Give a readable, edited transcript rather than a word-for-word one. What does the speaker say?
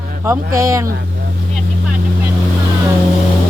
หอมแกง 80 บาทจะ80 บาท โอ้